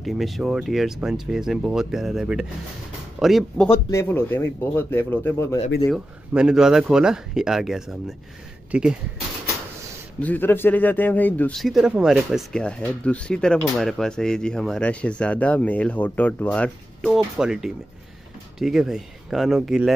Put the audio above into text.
में short ears, पंच face में बहुत प्यारा रैबिट है। और ये बहुत प्लेफुल होते हैं भाई, बहुत प्लेफुल होते हैं, बहुत मज़ा। अभी देखो मैंने दरवाज़ा खोला, ये आ गया सामने, ठीक है। दूसरी तरफ चले जाते हैं भाई। दूसरी तरफ हमारे पास क्या है? दूसरी तरफ हमारे पास है ये जी हमारा शहजादा मेल होटो dwarf top quality में, ठीक है भाई। कानों की।